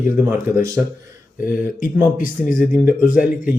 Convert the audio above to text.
Girdim arkadaşlar. İdman pistini izlediğimde özellikle